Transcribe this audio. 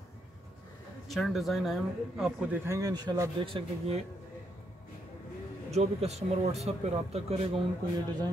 चंद design आए हम आपको दिखाएंगे इंशाल्लाह। आप देख सकते हैं कि जो भी कस्टमर व्हाट्सएप पर रब्ता करेगा उनको ये डिज़ाइन।